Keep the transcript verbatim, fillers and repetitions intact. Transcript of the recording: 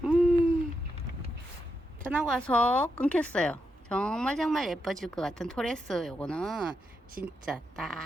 음, 전화가 와서 끊겼어요. 정말 정말 예뻐질 것 같은 토레스. 요거는 진짜 딱.